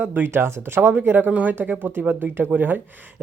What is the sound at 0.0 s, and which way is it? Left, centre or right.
Speech, right.